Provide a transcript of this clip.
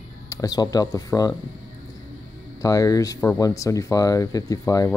I swapped out the front tires for 175 55